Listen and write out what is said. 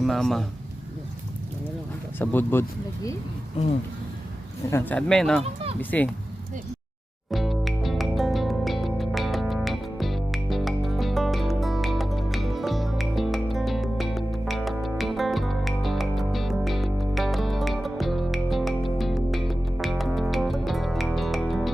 Mama. Sa budbud. Lagi? Ayan, si admin, oh. Busy.